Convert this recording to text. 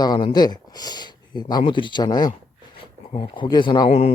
나가는데 나무들 있잖아요. 거기에서 나오는.